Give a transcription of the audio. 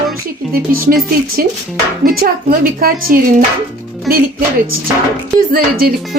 Doğru şekilde pişmesi için bıçakla birkaç yerinden delikler açacağım. 100 derecelik.